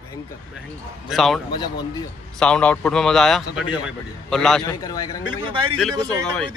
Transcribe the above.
भयंकर। साउंड मजा बहुत दिया। साउंड आउटपुट में मजा आया? बढ़िया भाई बढ़िया। और लास्ट में बिल्कुल भाई, दिल खुश होगा भाई।